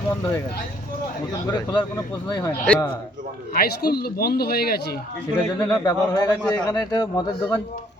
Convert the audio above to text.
বন্ধ হয়ে গেছে, নতুন করে খোলার কোনো প্রশ্নই হয় না। হ্যাঁ। হাই স্কুল বন্ধ হয়ে গেছে। সেটার জন্য না ব্যাপার হয়ে গেছে, এখানে একটা মদের দোকান।